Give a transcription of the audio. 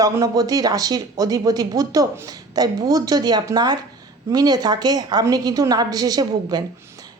লগ্নপতি রাশির অধিপতি বুধ তো, তাই বুধ যদি আপনার মিনে থাকে আপনি কিন্তু নার্ভ ডিসিজে ভুগবেন।